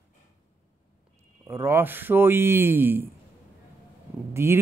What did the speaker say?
হ্রস্ব ই।